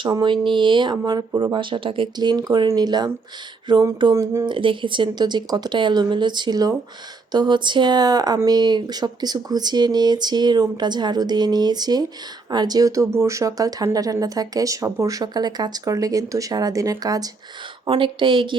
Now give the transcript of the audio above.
সময় নিয়ে আমার পুরো বাসাটাকে ক্লিন করে নিলাম। রুম টুম দেখেছেন তো যে কতটা এলোমেলো ছিল। তো হচ্ছে আমি সব কিছু গুছিয়ে নিয়েছি, রুমটা ঝাড়ু দিয়ে নিয়েছি। আর যেহেতু ভোর সকাল ঠান্ডা ঠান্ডা থাকে, সব ভোর সকালে কাজ করলে কিন্তু সারাদিনের কাজ অনেকটা এগিয়ে।